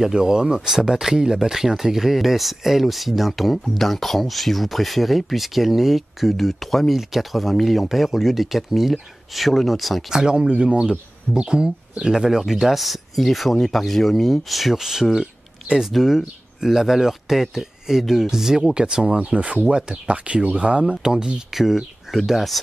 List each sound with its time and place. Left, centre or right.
0.0 s speech: centre
10.1 s speech: right
19.1 s speech: right
21.5 s speech: centre